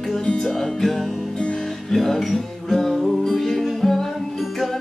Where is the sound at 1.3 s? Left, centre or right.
Centre.